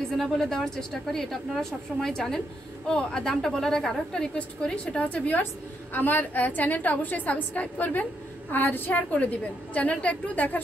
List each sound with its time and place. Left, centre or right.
0.2 s a woman's voice: centre; by 10.6 s left